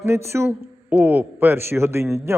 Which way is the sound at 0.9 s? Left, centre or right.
Right.